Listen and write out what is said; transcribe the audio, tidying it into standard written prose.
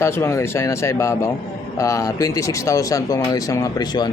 Taas mga guys, ay nasa ibabaw. 26,000 po mga guys ang mga presyohan.